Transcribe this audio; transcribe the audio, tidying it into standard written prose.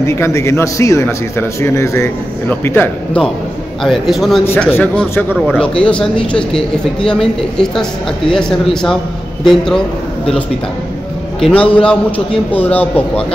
Indican de que no ha sido en las instalaciones del hospital. No, a ver, eso no han dicho ellos. Se ha corroborado. Lo que ellos han dicho es que efectivamente estas actividades se han realizado dentro del hospital, que no ha durado mucho tiempo, ha durado poco. Acá.